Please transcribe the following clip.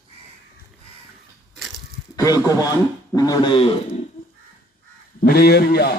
കേൾക്കുവാൻ നിങ്ങളുടെ വിലയേറിയ.